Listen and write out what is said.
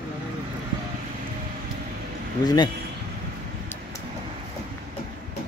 Bujinai.